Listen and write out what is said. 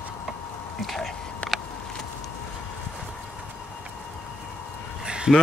Okay. No.